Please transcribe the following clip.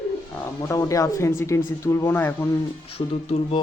মোটামুটি আর ফেন্সি টেন্সি তুলবো না, এখন শুধু তুলবো।